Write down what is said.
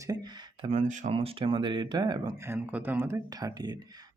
তার মানে সমষ্টি আমাদের এটা এবং এন কত আমাদের 38।